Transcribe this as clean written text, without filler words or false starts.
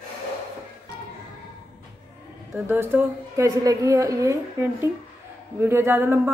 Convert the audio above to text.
तो दोस्तों कैसी लगी है ये पेंटिंग? वीडियो ज़्यादा लंबा।